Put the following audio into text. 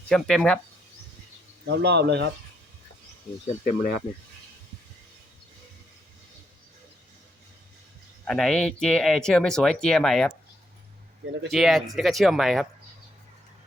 เชื่อมเต็มครับ รอบๆเลยครับ นี่เชื่อมเต็มเลยครับนี่ อันไหนเจไอเชื่อมไม่สวยเจียใหม่ครับ เจียแล้วก็เชื่อมใหม่ครับ